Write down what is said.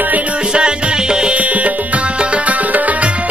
پلوشانی۔